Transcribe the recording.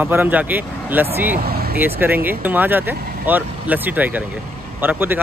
वहाँ पर हम जाके लस्सी टेस्ट करेंगे, तो वहाँ जाते हैं और लस्सी ट्राई करेंगे और आपको दिखा।